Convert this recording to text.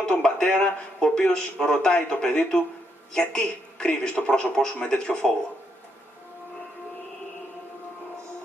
Τον πατέρα ο οποίος ρωτάει το παιδί του: γιατί κρύβεις το πρόσωπό σου με τέτοιο φόβο;